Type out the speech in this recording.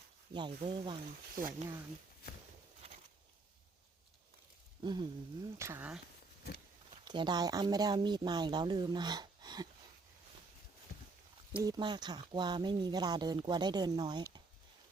ใหญ่เวอร์วังสวยงาม อือหือขา เสียดายอ้ำไม่ได้เอามีดมาอีกแล้วลืมนะ รีบมากค่ะ กลัวไม่มีเวลาเดินกลัวได้เดินน้อย